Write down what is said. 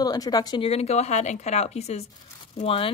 Little introduction, you're going to go ahead and cut out pieces 1,